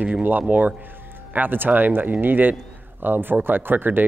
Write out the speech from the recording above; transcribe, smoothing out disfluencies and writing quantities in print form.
Give you a lot more at the time that you need it for a quite quicker day.